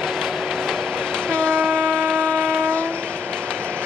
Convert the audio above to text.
(no speech)